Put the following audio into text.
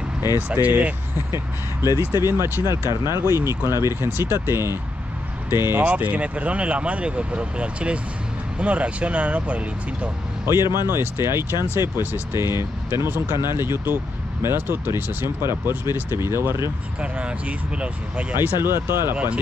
Le diste bien machina al carnal, güey, y ni con la virgencita te. No, pues que me perdone la madre, güey, pero pues al chile uno reacciona, ¿no? Por el instinto. Oye, hermano, hay chance, pues, tenemos un canal de YouTube. ¿Me das tu autorización para poder subir este video, barrio? Sí, carnal, sí, súbelo sin falla. Ahí saluda a toda la pandilla.